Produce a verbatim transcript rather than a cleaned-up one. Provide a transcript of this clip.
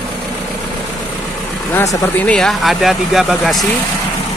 Nah, seperti ini ya, ada tiga bagasi.